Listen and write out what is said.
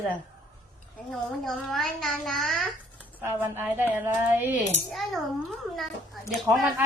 หนูหนูมานะนะ ป้าวันไอได้อะไร แล้วหนูนะ เดี๋ยวของวันไอ